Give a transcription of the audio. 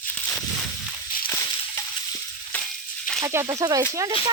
आता सगळे शेंड.